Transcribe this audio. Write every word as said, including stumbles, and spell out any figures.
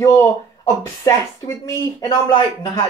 You're obsessed with me. And I'm like, no,